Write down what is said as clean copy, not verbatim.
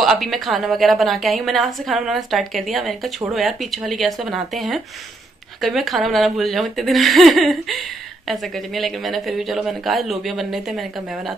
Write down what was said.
अभी मैं खाना वगैरह बना के आई हूँ। मैंने आज से खाना बनाना स्टार्ट कर दिया। मैंने कहा छोड़ो यार, पीछे वाली गैस पे बनाते हैं, कभी मैं खाना बनाना भूल जाऊँ इतने दिन। ऐसा कुछ नहीं, लेकिन मैंने फिर भी चलो, मैंने कहा लोबिया बनने थे, मैंने कहा मैं बना।